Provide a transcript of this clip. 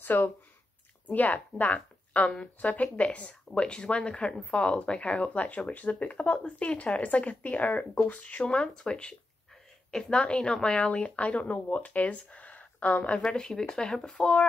So yeah, that. So I picked this, which is When the Curtain Falls by Carrie Hope Fletcher, which is a book about the theatre. It's like a theatre ghost showmance, which if that ain't up my alley, I don't know what is. I've read a few books by her before.